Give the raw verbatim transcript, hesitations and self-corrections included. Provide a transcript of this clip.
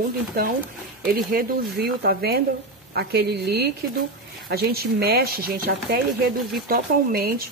Então, ele reduziu, tá vendo? Aquele líquido. A gente mexe, gente, até ele reduzir totalmente.